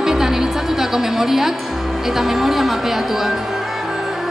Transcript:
Mapetan iltzatutako memoriak eta memoria mapeatuak.